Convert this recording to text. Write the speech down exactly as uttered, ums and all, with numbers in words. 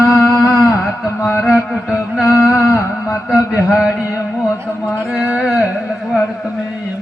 તમારા કુટુંબના માતા બિહાડી અમો તમારે લગવાડ તમે.